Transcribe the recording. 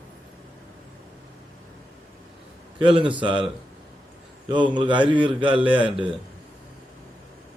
கேளுங்க சார். யோ, உங்களுக்கு அறிவு இருக்கா இல்லையா என்று.